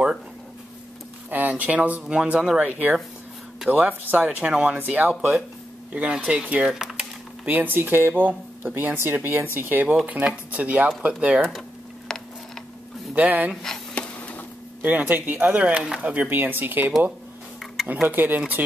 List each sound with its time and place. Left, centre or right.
1.3 s speech: right
4.7 s speech: right
6.7 s a sound: centre
7.4 s speech: right
12.1 s a sound: centre
13.1 s speech: right
13.9 s a sound: centre
14.8 s speech: right
18.0 s speech: right